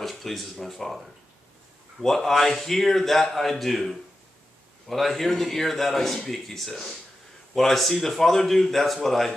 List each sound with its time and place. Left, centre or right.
0.0 s a man's voice: centre